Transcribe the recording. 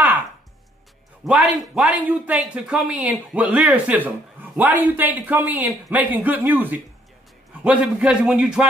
Why didn't you think to come in with lyricism? Why do you think to come in making good music? Was it because when you try